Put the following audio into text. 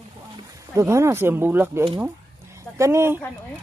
Daghan na siyang bulak di ay no. Kani.